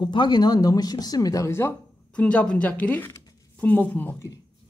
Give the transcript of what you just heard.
곱하기는 너무 쉽습니다. 그죠? 분자 분자끼리, 분모 분모끼리.